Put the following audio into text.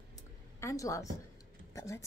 And love. But let's